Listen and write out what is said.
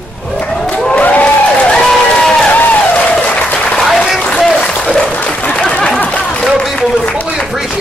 I'm impressed. They'll be able to fully appreciate.